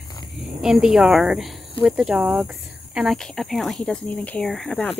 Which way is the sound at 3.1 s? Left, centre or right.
Centre.